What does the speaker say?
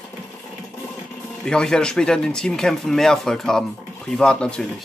Ich hoffe, ich werde später in den Teamkämpfen mehr Erfolg haben. Privat natürlich.